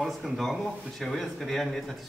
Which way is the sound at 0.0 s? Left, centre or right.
Centre.